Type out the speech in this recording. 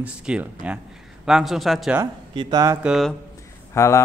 Skill ya. Langsung saja kita ke halaman.